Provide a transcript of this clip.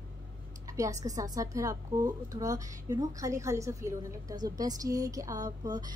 प्यास के साथ साथ फिर आपको थोड़ा खाली खाली सा फील होने लगता है। तो बेस्ट ये है कि आप